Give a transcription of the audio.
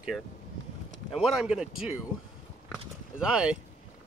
Here. And what I'm going to do is I